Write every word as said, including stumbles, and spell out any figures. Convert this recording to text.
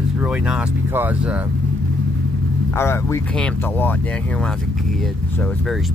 It's really nice because uh, I, we camped a lot down here when I was a kid, so it's very